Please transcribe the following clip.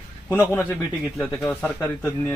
कुणाकुणाच्या भेटी घेतल्या होत्या किंवा सरकारी तज्ज्ञ?